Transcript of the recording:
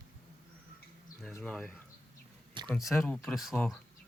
Не знаю. І консерву прислав.